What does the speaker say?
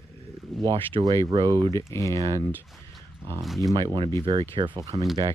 Washed away road, and you might want to be very careful coming back.